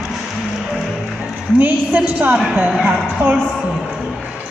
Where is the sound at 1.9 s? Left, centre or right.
Right.